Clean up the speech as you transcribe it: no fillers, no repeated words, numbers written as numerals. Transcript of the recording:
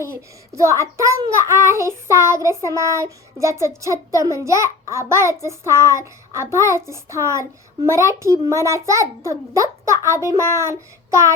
जो अथांग आहे सागर समान, ज्याचं छत्र म्हणजे आभाळाचं स्थान, आभाळाचं स्थान, मराठी मनाचा धगधगता अभिमान.